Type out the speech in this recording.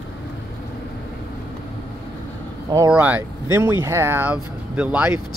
All right, then we have the